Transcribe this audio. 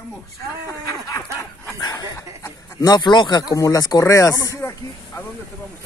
No afloja como las correas. Vamos a ir aquí. ¿A dónde te vamos?